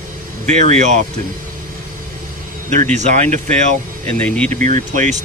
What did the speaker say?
Very often. They're designed to fail and they need to be replaced.